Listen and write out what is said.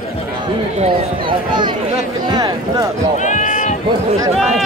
Look, look.